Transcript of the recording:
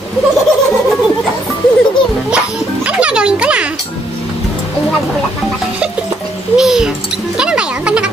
Anong gagawin ko la? Iwag ulat ng mata. Ganun ba yun? Pag